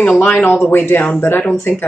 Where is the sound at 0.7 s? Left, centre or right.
Left.